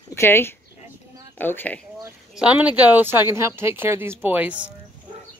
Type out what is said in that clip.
Okay? Okay. So I'm going to go so I can help take care of these boys.